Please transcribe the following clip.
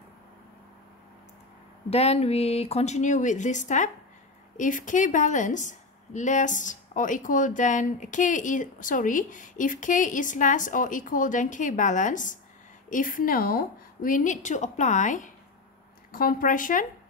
Then we continue with this step. If K balance less or equal than K is, sorry, if K is less or equal than K balance, if no, we need to apply compression.